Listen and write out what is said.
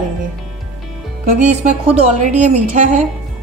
क्योंकि इसमें खुद ऑलरेडी ये मीठा है।